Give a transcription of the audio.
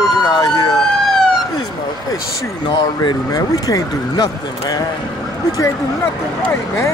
Children out here. These motherfuckers, they shooting already, man. We can't do nothing, man. We can't do nothing right, man.